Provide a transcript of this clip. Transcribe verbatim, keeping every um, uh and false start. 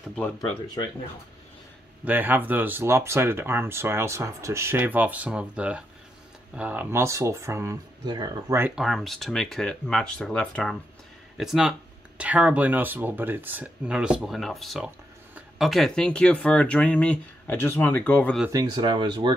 The Blood Brothers right now. They have those lopsided arms, so I also have to shave off some of the uh, muscle from their right arms to make it match their left arm. It's not terribly noticeable, but it's noticeable enough. So, okay, thank you for joining me. I just wanted to go over the things that I was working.